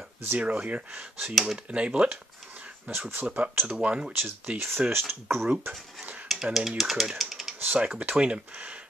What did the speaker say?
0 here, so you would enable it. This would flip up to the 1, which is the first group, and then you could cycle between them.